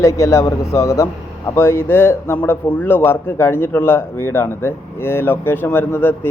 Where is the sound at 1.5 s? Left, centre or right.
Left.